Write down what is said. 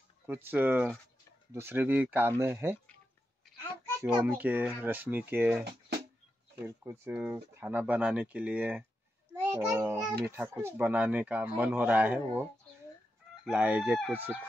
कुछ दूसरे भी काम है, शिवम के, रश्मि के, फिर कुछ खाना बनाने के लिए मीठा कुछ बनाने का मन हो रहा है, वो लाएंगे कुछ।